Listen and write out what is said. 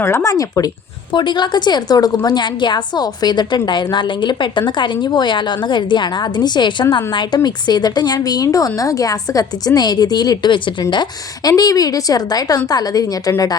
മഞ്ഞൾപ്പൊടി. പൊടികളൊക്കെ ചേർത്ത് കൊടുക്കുമ്പോൾ ഞാൻ ഗ്യാസ് ഓഫ് ചെയ്തിട്ടുണ്ടായിരുന്നു, അല്ലെങ്കിൽ പെട്ടെന്ന് കരിഞ്ഞു പോയാലോ എന്ന് കരുതിയാണ്. അതിനുശേഷം നന്നായിട്ട് മിക്സ് ചെയ്തിട്ട് ഞാൻ വീണ്ടും ഒന്ന് ഗ്യാസ് കത്തിച്ച് നേരിയതിയിലിട്ട് വെച്ചിട്ടുണ്ട്. എന്റെ ഈ വീഡിയോ ചെറുതായിട്ടൊന്ന് തല തിരിഞ്ഞിട്ടുണ്ട് കേട്ടോ.